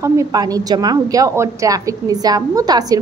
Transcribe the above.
में पानी जमा हो गया और ट्रैफिक निज़ाम मुतासिर।